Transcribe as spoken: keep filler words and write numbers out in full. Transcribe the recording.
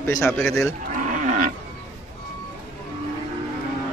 Sapi-sapi kecil.